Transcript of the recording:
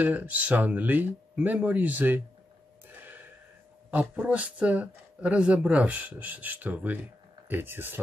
Sans les mémoriser, а просто разобравшись, что вы эти слова.